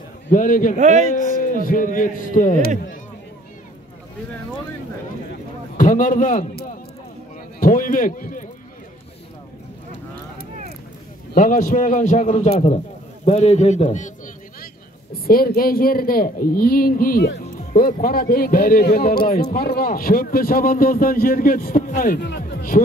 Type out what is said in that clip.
Бәрекелді. Жерге түсті. Қыңырдан Тойбек. Нағашыбай ағаң шақырып жатыр. Бәрекелді. Серке жерді еңгей көп қара. Бәрекелді ағайын. Шөпті шабандоздан жерге түсті ағайын.